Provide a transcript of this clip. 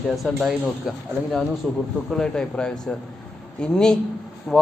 വ്യത്യാസം ഉണ്ടായി നോക്കുക, അല്ലെങ്കിൽ ഞാനും സുഹൃത്തുക്കളായിട്ട് അഭിപ്രായ വ്യത്യാസം. ഇനി.